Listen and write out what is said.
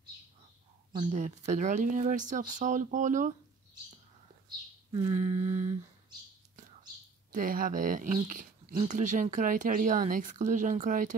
On the Federal University of Sao Paulo. They have a inclusion criteria and exclusion criteria.